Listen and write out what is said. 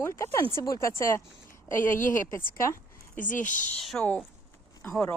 Цибулька, та цибулька це єгипетська, зійшов горох.